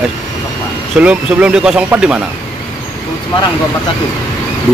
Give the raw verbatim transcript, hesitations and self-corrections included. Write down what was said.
Sebelum sebelum di nol empat di mana? Semarang dua empat satu.